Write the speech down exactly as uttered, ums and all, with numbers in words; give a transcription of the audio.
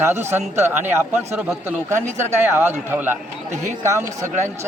साधू संत आणि आपण सर्व भक्त लोकांनी जर काही आवाज उठवला तर हे काम सगळ्यांच्या.